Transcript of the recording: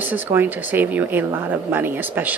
This is going to save you a lot of money, especially.